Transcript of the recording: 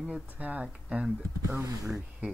Attack and overheat.